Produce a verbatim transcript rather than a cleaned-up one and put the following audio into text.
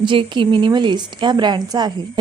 जे की मिनिमलिस्ट या ब्रँडचा आहे.